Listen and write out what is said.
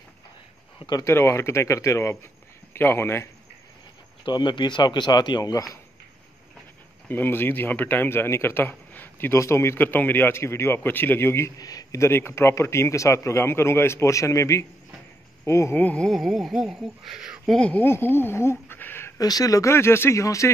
करते रहो, हरकतें करते रहो, अब क्या होना है। तो अब मैं पीर साहब के साथ ही आऊँगा, मैं मज़ीद यहाँ पे टाइम ज़ाया नहीं करता। जी दोस्तों, उम्मीद करता हूँ मेरी आज की वीडियो आपको अच्छी लगी होगी। इधर एक प्रॉपर टीम के साथ प्रोग्राम करूँगा इस पोर्शन में भी। ओ हो, ऐसे लगा है जैसे यहाँ से।